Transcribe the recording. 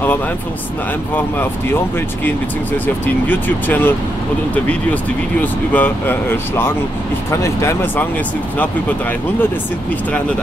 Aber am einfachsten einfach mal auf die Homepage gehen, beziehungsweise auf den YouTube-Channel und unter Videos die Videos überschlagen. Ich kann euch gleich mal sagen, es sind knapp über 300, es sind nicht 301.